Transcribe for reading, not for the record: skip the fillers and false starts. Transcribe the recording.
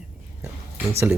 1 สลึง